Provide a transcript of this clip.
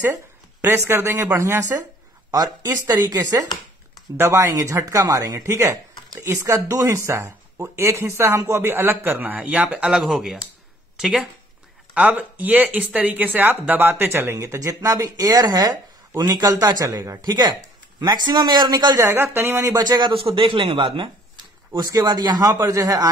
Press कर देंगे बढ़िया से और इस तरीके से दबाएंगे, झटका मारेंगे, ठीक है। तो इसका दो हिस्सा है, वो एक हिस्सा हमको अभी अलग करना है, यहाँ पे अलग हो गया, ठीक है। अब ये इस तरीके से आप दबाते चलेंगे तो जितना भी एयर है वो निकलता चलेगा, ठीक है। मैक्सिमम एयर निकल जाएगा, तनी मनी बचेगा तो उसको देख लेंगे बाद में। उसके बाद यहां पर जो है।